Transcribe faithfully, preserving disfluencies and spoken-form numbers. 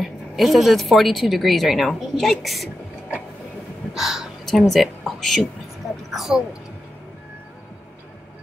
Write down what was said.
It says it's forty-two degrees right now. Yikes. What time is it? Oh, shoot. It's gonna be cold.